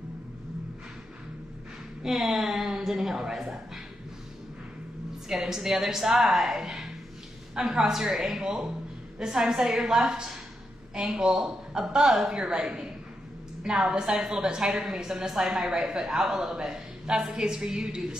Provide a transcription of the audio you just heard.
And inhale, rise up. Let's get into the other side. Uncross your ankle. This time set your left ankle above your right knee. Now this side is a little bit tighter for me, so I'm gonna slide my right foot out a little bit. If that's the case for you, do the